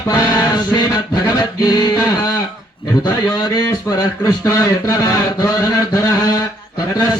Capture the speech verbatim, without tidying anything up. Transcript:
శ్రీమద్భగవద్గీత. యత్ర యోగేశ్వరః కృష్ణో యత్ర పార్థో ధనుర్ధరః తత్ర.